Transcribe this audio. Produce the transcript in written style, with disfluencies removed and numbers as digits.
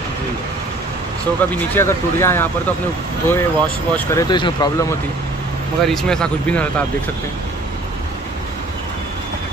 जी। सो कभी नीचे अगर टूट गया यहाँ पर तो अपने धोए वॉश वॉश करें तो इसमें प्रॉब्लम होती, मगर इसमें ऐसा कुछ भी नहीं रहता, आप देख सकते हैं।